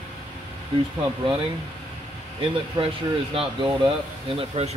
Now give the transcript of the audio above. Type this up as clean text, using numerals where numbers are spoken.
Boost pump running. Inlet pressure is not built up. Inlet pressure